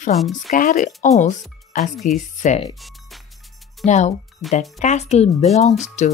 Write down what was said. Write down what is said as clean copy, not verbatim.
From scary Oz, as he said. Now the castle belongs to